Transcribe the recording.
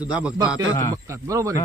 सुद्धा बघतात. बघतात, बरोबर आहे.